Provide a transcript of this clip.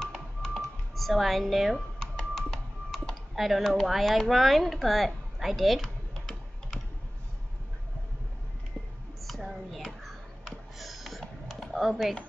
So I knew. I don't know why I rhymed, but I did. So yeah. I'll break.